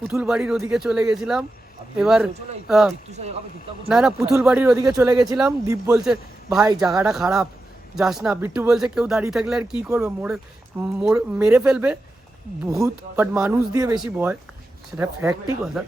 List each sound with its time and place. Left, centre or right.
0.0 s speech: centre
3.1 s speech: right
3.8 s a man's voice: centre